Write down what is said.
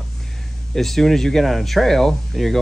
As soon as you get on a trail and you're